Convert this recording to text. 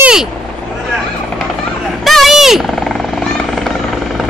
Dai!